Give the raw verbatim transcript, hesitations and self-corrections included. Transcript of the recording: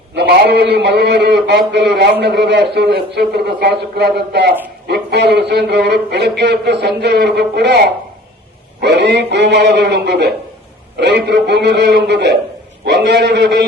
ನಮ್ಮ ಆರವಳ್ಳಿ ಮಲ್ಲವಾಡಿ ಭಾಗದಲ್ಲಿ ರಾಮನಗರದ ಕ್ಷೇ- ಕ್ಷೇತ್ರದ ಶಾಸಕರಾದಂತ ಇಕ್ಬಾಲ್ ಹುಸೇನ್ ರವರು ಬೆಳಗ್ಗೆ ಎದ್ದು ಸಂಜೆವರೆಗೂ ಕೂಡ ಬರೀ ಗೋಮಾಳಗಳು ನುಂಗುದೆ, ರೈತರು ಭೂಮಿಗಳು ನುಂಗುದೆ, ಒಂಗಾಣಿ.